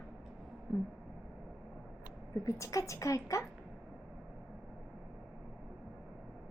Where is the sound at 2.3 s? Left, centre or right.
Left.